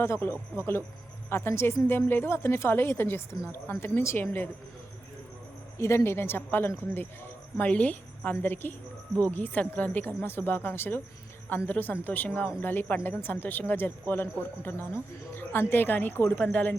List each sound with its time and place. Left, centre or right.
0.0 s a woman's voice: left
5.7 s speech: left
7.6 s a woman's voice: left
16.4 s a woman's voice: left